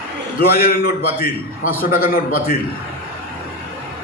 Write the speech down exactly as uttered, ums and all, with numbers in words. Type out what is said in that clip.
দু হাজারের নোট বাতিল, পাঁচশো টাকার নোট বাতিল।